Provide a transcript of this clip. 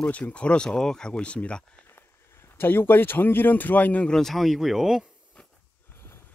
지금 걸어서 가고 있습니다. 자, 이곳까지 전기는 들어와 있는 그런 상황이고요.